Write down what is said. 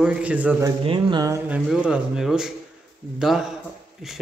Ки задагим, на размерош 10.